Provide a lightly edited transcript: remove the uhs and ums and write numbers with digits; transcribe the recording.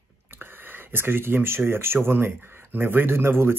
І скажіть їм, що якщо вони не вийдуть на вулиці,